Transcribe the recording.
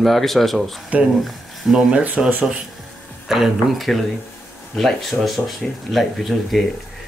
Mørke sojasauce. Den normal sojasauce, eller nogen kalder det light soy sauce, ja. Light betyder det.